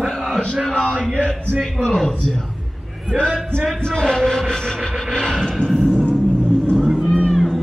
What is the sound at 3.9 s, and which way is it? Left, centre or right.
Music, centre.